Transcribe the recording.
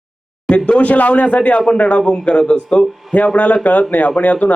हे दोष लावण्यासाठी आपण रडाबोंब करत असतो, हे आपल्याला कळत नाही. आपण यातून.